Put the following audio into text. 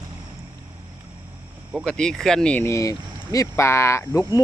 ปกติเขื่อนนี่มีปลาดุก